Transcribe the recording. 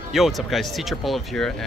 Yo, what's up guys? Teacher Paulove here,